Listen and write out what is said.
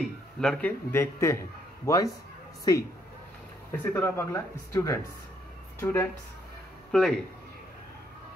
लड़के देखते हैं, बॉयज सी। इसी तरह अब अगला students, students play.